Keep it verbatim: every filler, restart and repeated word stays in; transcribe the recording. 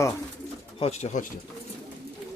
Chodźcie, chodźcie.